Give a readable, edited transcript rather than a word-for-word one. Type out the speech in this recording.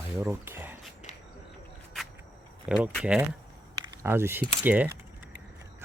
요렇게 아주 쉽게.